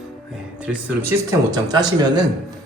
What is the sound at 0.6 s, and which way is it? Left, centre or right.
A man's voice, centre.